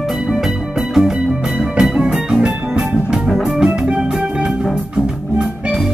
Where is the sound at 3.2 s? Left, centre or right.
Centre.